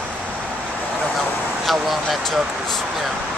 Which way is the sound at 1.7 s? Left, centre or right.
Centre.